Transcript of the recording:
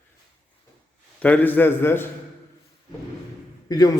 Dəyərli izləyicilər, videomuzun